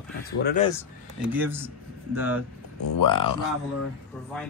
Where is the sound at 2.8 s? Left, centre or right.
Left.